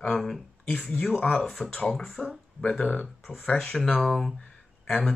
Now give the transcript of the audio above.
If you are a photographer, whether professional, amateur,